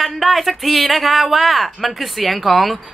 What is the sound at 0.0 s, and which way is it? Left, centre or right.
Speech, centre.